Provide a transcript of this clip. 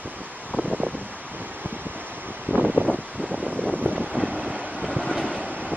(no speech)